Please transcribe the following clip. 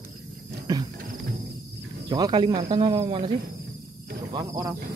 Jokal Kalimantan apa mana sih? Jokal orang.